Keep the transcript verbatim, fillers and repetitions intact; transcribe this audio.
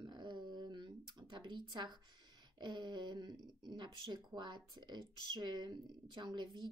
tablicach, na przykład, czy ciągle widzi.